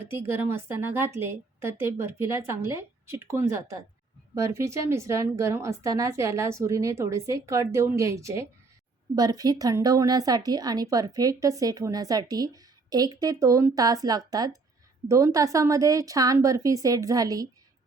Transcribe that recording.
ती गरम असताना घातले तर ते बर्फीला चांगले चिटकून जातात. बर्फीचे मिश्रण गरम असतानाच याला सुरीने थोडेसे कट देऊन घ्यायचे. बर्फी थंड होण्यासाठी आणि परफेक्ट सेट होण्यासाठी 1 ते 2 तास लागतात. 2 तासामध्ये छान बर्फी सेट झाली.